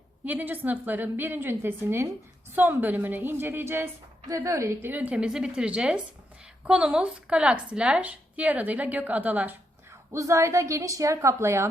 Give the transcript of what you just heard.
7. sınıfların 1. ünitesinin son bölümünü inceleyeceğiz ve böylelikle ünitemizi bitireceğiz. Konumuz galaksiler, diğer adıyla gök adalar. Uzayda geniş yer kaplayan